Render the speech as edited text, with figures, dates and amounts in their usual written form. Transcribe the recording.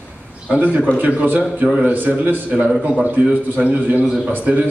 Antes que cualquier cosa, quiero agradecerles el haber compartido estos años llenos de pasteles.